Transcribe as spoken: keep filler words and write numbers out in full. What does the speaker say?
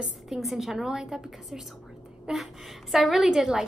Things in general like that, because they're so worth it. So I really did like